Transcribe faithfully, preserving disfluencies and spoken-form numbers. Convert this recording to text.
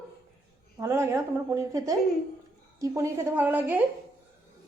ভালো লাগে না তোমার পনির খেতে? কি পনির খেতে ভালো লাগে?